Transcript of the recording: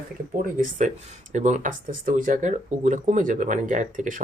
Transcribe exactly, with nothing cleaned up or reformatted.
থেকে পড়ে গেছে এবং আস্তে আস্তে ওই জায়গার ওগুলো কমে যাবে, মানে গায়ের থেকে।